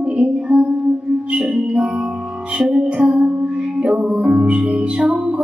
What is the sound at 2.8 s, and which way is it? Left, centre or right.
Music, right.